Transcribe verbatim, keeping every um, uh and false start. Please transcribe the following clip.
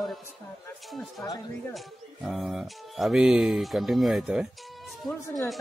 రేపు స్టార్ట్ నడుస్తున్నా, స్టార్ట్ అయినాయి కదా. ఆ, అవి కంటిన్యూ అవుతాయి. స్కూల్స్.